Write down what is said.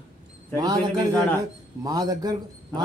మా దగ్గర.